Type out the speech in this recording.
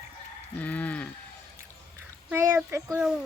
Malapit ko yung.